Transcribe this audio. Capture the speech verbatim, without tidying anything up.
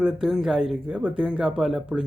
தேங்காய் இருக்குது. அப்போ தேங்காய் பாலை புழிஞ்சு.